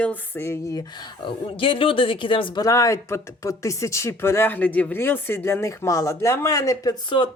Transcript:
І є люди, які там збирають по тисячі переглядів Reels, і для них мало. Для мене 500.